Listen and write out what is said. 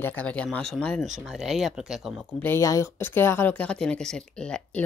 Que haber llamado a su madre, no su madre a ella, porque como cumple ella, es que haga lo que haga, tiene que ser.